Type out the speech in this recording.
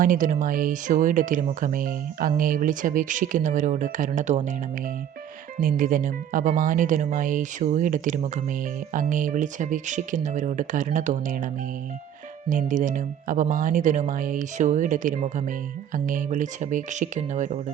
അപമാനിതനുമായ ഈശോയുടെ തിരുമുഖമേ, അങ്ങയെ വിളിച്ചപേക്ഷിക്കുന്നവരോട് കരുണ തോന്നണമേ. നിന്ദിതനും അപമാനിതനുമായ ഈശോയുടെ തിരുമുഖമേ, അങ്ങയെ വിളിച്ചപേക്ഷിക്കുന്നവരോട് കരുണ തോന്നണമേ. നിന്ദിതനും അപമാനിതനുമായ ഈശോയുടെ തിരുമുഖമേ, അങ്ങയെ വിളിച്ചപേക്ഷിക്കുന്നവരോട്.